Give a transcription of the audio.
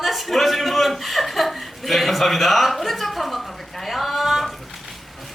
원하시는 분? 네, 감사합니다. 오른쪽 한번 가볼까요?